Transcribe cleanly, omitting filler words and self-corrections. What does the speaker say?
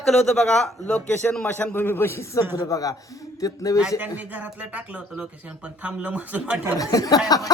टाकलं होतं बघा लोकेशन मशानभूमी पशी संपलं बघा तिथनं विषय. नाही, त्यांनी घरातलं टाकलं होतं लोकेशन, पण थांबलं मसून.